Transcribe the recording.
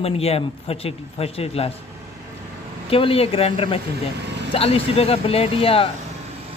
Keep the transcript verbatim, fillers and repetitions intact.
बन गया है first first class. केवल ये ग्राइंडर मशीन है। चालीस रुपये का ब्लेड या।